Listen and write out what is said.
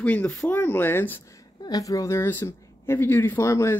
Between the farmlands, after all, there are some heavy-duty farmlands.